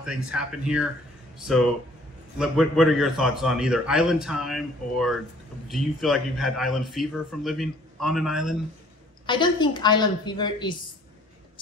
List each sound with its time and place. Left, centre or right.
0.0 s speech: centre
9.2 s a woman's voice: centre